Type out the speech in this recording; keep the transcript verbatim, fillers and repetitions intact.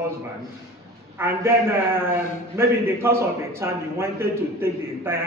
Husband, and then um, maybe in the course of the time you wanted to take the entire.